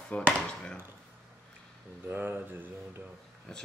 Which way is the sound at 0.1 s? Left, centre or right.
Left.